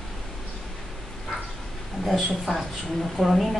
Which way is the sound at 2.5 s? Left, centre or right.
Centre.